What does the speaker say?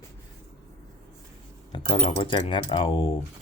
แล้วก็เราก็จะงัดเอา